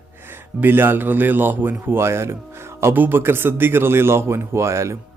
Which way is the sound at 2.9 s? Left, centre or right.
Right.